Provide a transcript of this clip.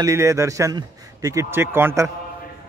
लिहिले आहे दर्शन ticket check counter.